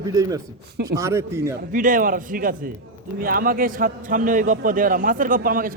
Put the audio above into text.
বিডাই মারছি 3.5 হাত। বিডাই মারো, ঠিক আছে। তুমি আমাকে সামনে ওই গপ্প দেও না, মাছের গপ্প আমাকে।